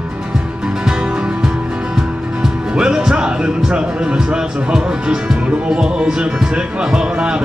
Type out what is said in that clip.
Well, I tried and I tried and I tried so hard just to put up my walls and protect my heart.